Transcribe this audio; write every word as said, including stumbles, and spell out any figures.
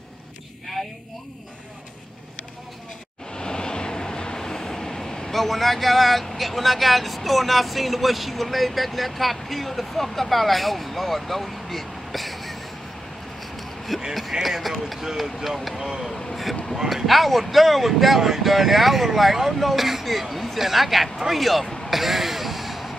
I didn't want. But when I got out, when I got out of the store and I seen the way she was laid back in that car, peeled the fuck up, I was like, oh Lord, no, he didn't. And, and that was Judge Joe, uh, wife. I was done with that one done. I was like, oh no, he didn't. He said, I got three of them. Damn.